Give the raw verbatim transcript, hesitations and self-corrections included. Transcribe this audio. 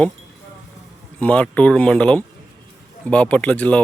మార్టూరు మండలం, బాపట్ల జిల్లా.